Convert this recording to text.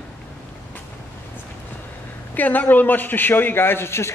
Again, not really much to show you guys. It's just